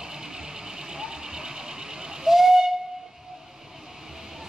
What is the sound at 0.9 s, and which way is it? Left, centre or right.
Vehicle, right.